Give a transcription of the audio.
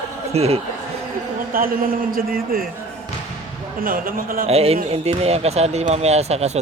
Mukhang talo na naman siya dito eh. Ano, lamang kalaban niya. Ay, hindi na yan kasali mamaya sa kasunod.